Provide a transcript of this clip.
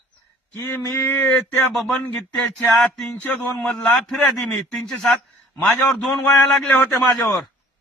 की मी त्या बबन गीतेच्या 302 मधला फिर्यादी, मी 307, माझ्यावर दोन गोळ्या लागल्या होत्या माझ्यावर.